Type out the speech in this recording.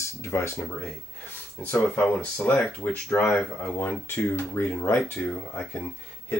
Device number 8. And so if I want to select which drive I want to read and write to, I can hit